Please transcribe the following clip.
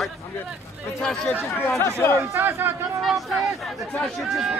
Natasha, just behind you, please. Natasha, turn around, please. Natasha, just.